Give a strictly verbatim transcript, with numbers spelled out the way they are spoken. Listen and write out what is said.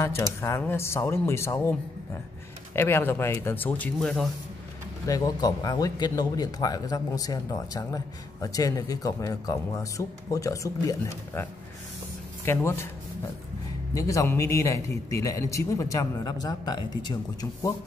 Trở kháng sáu đến mười sáu ohm. Đấy. ép em dòng này tần số chín mươi thôi. Đây có cổng a u ích kết nối với điện thoại, cái giáp bông sen đỏ trắng này. Ở trên này cái cổng này là cổng súp hỗ trợ súp điện này. Đấy. Kenwood. Đấy. Những cái dòng mini này thì tỷ lệ đến chín mươi phần trăm là lắp ráp tại thị trường của Trung Quốc.